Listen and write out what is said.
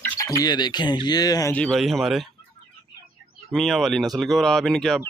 ये देखें, ये हैं जी भाई हमारे मियाँ वाली नस्ल के, और आप इनके अब।